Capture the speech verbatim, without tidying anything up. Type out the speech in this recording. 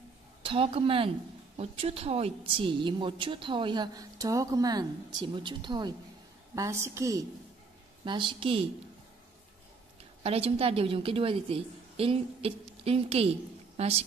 조금만, một chút thôi, chỉ một chút thôi ha. 조금만, chỉ một chút thôi. 맛있게, 맛있게. Ở đây chúng ta đều dùng cái đuôi gì gì? Il, il, ilki.